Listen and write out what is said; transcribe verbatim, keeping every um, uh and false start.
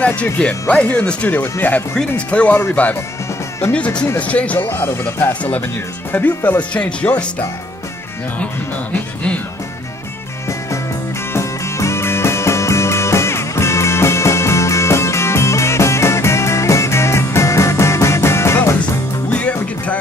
At you again. Right here in the studio with me, I have Creedence Clearwater Revival. The music scene has changed a lot over the past eleven years. Have you fellas changed your style? No, no, no. Fellas, we ever get tired?